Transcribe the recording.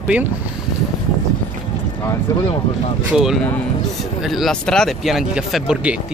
Qui. La strada è piena di caffè Borghetti.